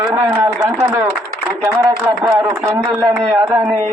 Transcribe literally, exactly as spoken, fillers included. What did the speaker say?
ఇరవై నాలుగు గంటలు ఈ కెమెరా క్లబ్ వారు పెండిళ్ళని అదని.